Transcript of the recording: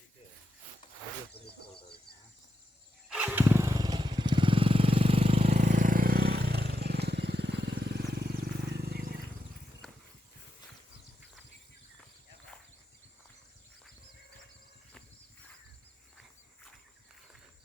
Idea பண்ணிட்டு சொல்கிறாரு.